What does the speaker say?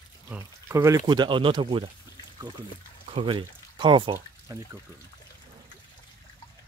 Cockle good or not good? Cockle. Cockle powerful. Honey cockle.